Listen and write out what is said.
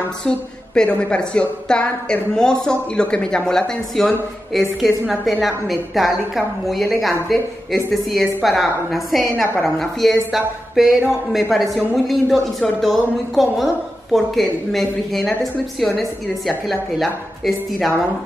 Jumpsuit, pero me pareció tan hermoso y lo que me llamó la atención es que es una tela metálica muy elegante. Este sí es para una cena, para una fiesta, pero me pareció muy lindo y sobre todo muy cómodo porque me fijé en las descripciones y decía que la tela estiraba.